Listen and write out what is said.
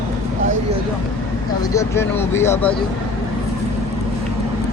આવી ગયો જો. હવે જો ટ્રેન ઊભી આ બાજુ.